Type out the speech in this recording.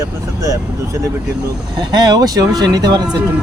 আপনার সাথে? আপনি তো সেলিব্রিটির লোক। হ্যাঁ, অবশ্যই অবশ্যই নিতে পারেন সেলফি।